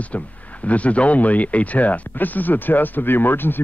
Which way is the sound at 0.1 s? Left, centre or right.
Left.